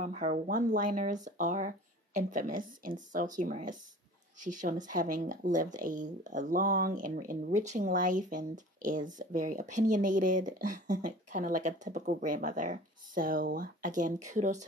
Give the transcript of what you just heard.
Her one-liners are infamous and so humorous. She's shown as having lived a long and enriching life and is very opinionated, kind of like a typical grandmother. So again, kudos to